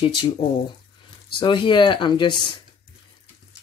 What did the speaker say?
You all. So here I'm just